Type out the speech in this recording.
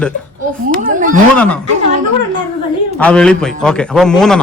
മൂന്നെണ്ണം. ആ വെളിയിൽ പോയി. ഓക്കെ, അപ്പൊ മൂന്നെണ്ണം.